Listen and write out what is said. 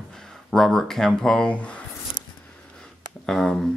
Robert Campeau.